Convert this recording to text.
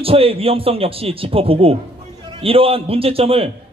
처의 위험성 역시 짚어보고 이러한 문제점을